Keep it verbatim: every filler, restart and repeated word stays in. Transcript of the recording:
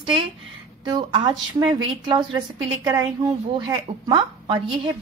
तो आज मैं weight loss recipe लेकर आई हूँ, वो है उपमा और ये है।